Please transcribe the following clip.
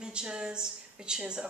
Images, which is a